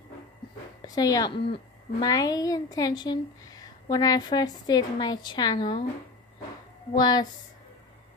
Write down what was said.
So yeah, my intention when I first did my channel was